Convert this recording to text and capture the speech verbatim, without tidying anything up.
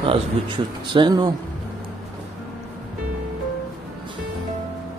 Озвучу цену.